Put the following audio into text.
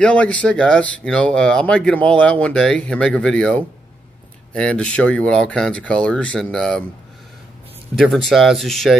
Yeah, like I said, guys, you know, I might get them all out one day and make a video and to show you what all kinds of colors and different sizes, shapes.